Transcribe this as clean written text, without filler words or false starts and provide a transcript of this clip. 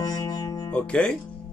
Ok?